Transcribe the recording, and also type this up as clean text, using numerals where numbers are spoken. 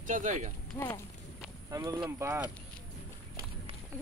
জায়গা। হ্যাঁ, আমি ভাবলাম বাঘ।